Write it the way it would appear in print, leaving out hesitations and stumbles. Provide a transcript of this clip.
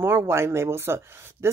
More wine labels. So this